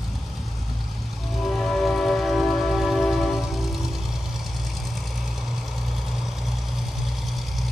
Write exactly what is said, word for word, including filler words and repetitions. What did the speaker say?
(no speech)